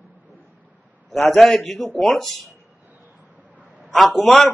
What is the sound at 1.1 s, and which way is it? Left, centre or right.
A man's voice, centre.